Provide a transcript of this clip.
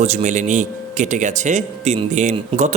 খোঁজ মেলেনি। কেটে গেছে 3 দিন। গত